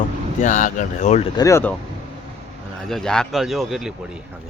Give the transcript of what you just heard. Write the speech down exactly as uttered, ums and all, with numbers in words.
ત્યાં આગળ હોલ્ડ કર્યો હતો. અને આ જો ઝાકળ જો કેટલી પડી.